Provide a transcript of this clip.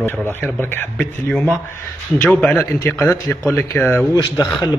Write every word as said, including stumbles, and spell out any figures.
وعلى خير. برك حبيت اليوم نجاوب على الانتقادات اللي يقول لك واش دخل.